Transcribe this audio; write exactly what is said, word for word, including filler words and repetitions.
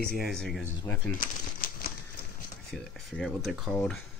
These guys, there goes his weapon. I feel I forget what they're called.